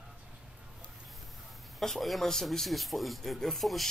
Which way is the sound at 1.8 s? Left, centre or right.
Centre.